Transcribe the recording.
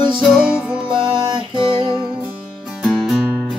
Was over my head.